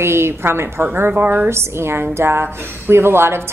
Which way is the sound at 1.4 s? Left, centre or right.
Right.